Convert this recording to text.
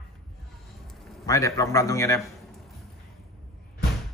Máy đẹp long lanh luôn nha anh em.